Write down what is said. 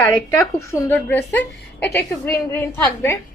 আরেকটা খুব সুন্দর ড্রেসে, এটা একটু গ্রিন গ্রিন থাকবে।